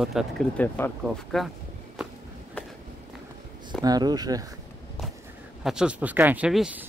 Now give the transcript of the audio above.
Вот открытая парковка. Снаружи. Отсюда спускаемся вниз.